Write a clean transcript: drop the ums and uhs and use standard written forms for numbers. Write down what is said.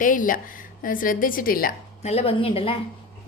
ഇല്ല, ശ്രദ്ധിച്ചിട്ടില്ല. നല്ല ഭംഗിയുണ്ടല്ലേ.